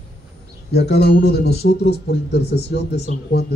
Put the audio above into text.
Y a cada uno de nosotros por intercesión de San Juan de